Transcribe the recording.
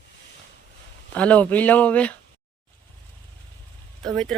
હાલો, પી લઉં હવે. તો મિત્રો.